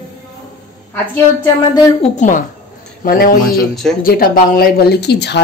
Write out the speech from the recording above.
আজকে হচ্ছে আমাদের উপমা, মানে ওই যেটা বাংলায় বলে কি ঝাল।